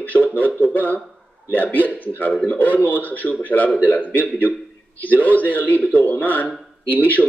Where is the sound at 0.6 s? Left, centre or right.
Left.